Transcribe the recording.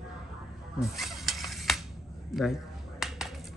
Đấy.